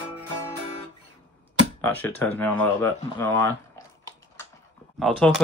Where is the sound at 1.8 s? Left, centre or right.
Centre.